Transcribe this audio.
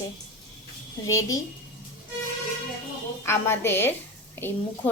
Ready আমাদের এই মুখ।